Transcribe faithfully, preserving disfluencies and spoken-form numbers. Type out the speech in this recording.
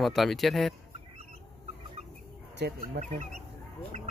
Mà toàn bị chết hết. Chết thì mất hết.